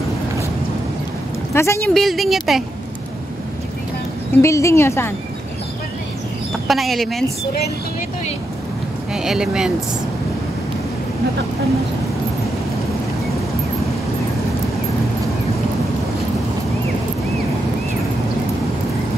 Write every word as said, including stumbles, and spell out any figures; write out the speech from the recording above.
Nasaan yung building niyo, te? Yung building niyo, saan? Takpan ng elements? Sorrento ito eh. Ay, elements. Natakpan na siya.